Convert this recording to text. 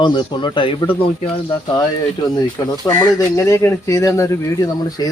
നിൽപ്പുണ്ട് കേട്ടോ. എവിടെ നോക്കിയാലും ആ കായായിട്ട് വന്ന് നിൽക്കണം. അപ്പോൾ നമ്മളിത് എങ്ങനെയൊക്കെയാണ് ചെയ്തതെന്നൊരു വീഡിയോ നമ്മൾ ചെയ്ത്.